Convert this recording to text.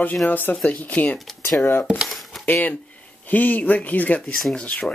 You know, stuff that he can't tear up. And he's got these things destroyed.